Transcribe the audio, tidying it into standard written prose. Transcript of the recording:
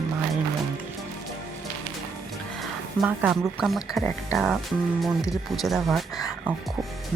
মায়ের মন্দির। মা কামরূপ কামাখ্যার একটা মন্দিরে পুজো দেওয়ার খুব।